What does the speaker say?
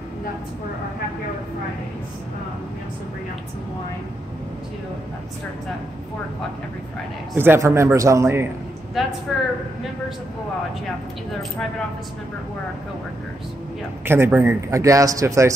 That's for our happy hour Fridays. We also bring out some wine too. That starts at 4 o'clock every Friday. Is that for members only? That's for members of the lodge, yeah. Either a private office member or our coworkers. Yeah. Can they bring a guest if they